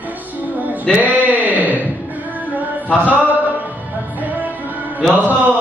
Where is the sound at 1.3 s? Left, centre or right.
Right.